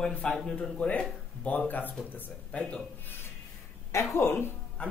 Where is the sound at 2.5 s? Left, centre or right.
Left.